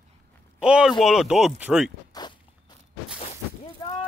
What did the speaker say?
I want a dog treat.